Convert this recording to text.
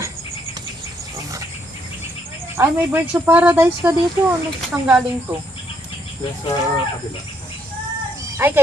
Ay, may birds of paradise ka dito. Ano, saan galing to? Yan sa kabila. Ay, kay